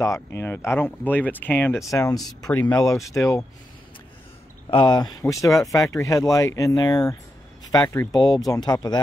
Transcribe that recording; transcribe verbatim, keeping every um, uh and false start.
Stock. You know, I don't believe it's cammed. It sounds pretty mellow still. Uh, we still got factory headlight in there, factory bulbs on top of that.